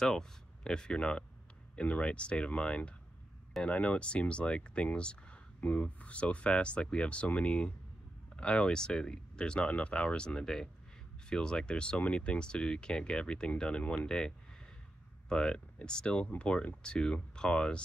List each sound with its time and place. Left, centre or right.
0.0 s speech: centre